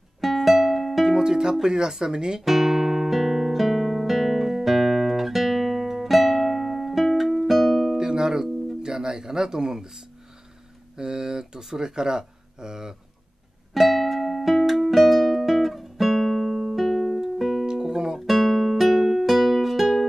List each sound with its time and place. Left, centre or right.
0.2 s music: centre
1.0 s speech: centre
2.4 s music: centre
8.0 s guitar: centre
8.8 s music: centre
11.0 s speech: centre
13.7 s music: centre
17.6 s guitar: centre
18.2 s music: centre